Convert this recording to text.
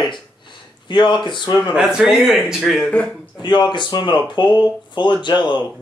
If you all could swim in a pool, That's for you, Adrian. If you all could swim in a pool full of Jell-O,